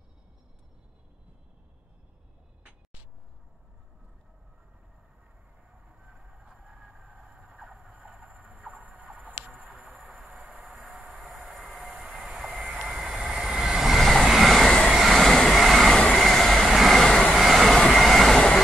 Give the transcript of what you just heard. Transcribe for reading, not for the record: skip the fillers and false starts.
(no speech)